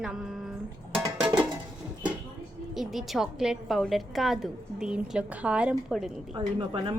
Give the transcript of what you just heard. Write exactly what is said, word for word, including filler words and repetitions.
ఇది chocolate powder కాదు, దీంట్లో కారం పొడి ఉంది. అది మా పనమ్మ.